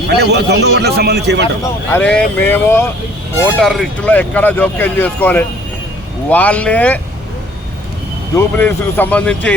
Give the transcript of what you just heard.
అంటే దొంగ ఓట్లకు సంబంధించి ఏమంటారు? అరే మేము ఓటర్ లిస్టులో ఎక్కడ జోక్యం చేసుకోవాలి. వాళ్ళే జూబ్లీహిల్స్కు సంబంధించి.